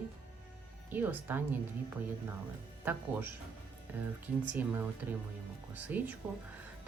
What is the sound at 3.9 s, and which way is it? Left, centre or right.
Speech, centre.